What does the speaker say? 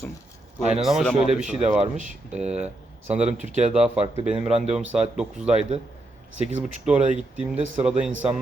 Aynen ama Bu sıra muhabbeti şöyle bir şey de varmış. Sanırım Türkiye'de daha farklı. Benim randevum saat 9'daydı. 8.30'da oraya gittiğimde sırada insanlar